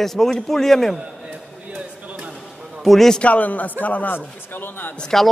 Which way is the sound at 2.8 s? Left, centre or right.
Centre.